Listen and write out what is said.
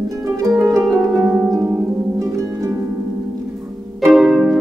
(no speech)